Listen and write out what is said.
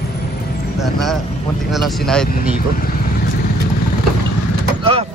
Sana, muntik na lang sinayad ni Nico. Ah!